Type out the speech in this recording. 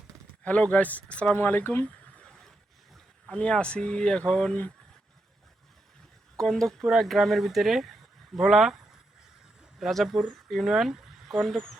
Hello guys, আসসালামু আলাইকুম। আমি আছি এখন কন্দকপুরা গ্রামের ভিতরে, ভোলা রাজাপুর ইউনিয়ন।